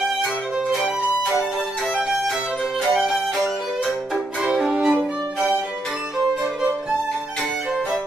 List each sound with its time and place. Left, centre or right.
2.9 s music: centre
4.5 s violin: centre